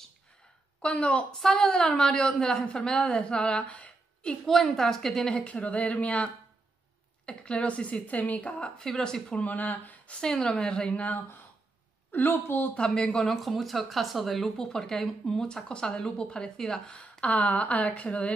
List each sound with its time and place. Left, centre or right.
0.8 s a woman's voice: left
4.5 s speech: centre
5.4 s speech: left
9.3 s speech: left
10.2 s speech: centre
12.1 s speech: left
12.7 s a woman's voice: centre
17.0 s speech: left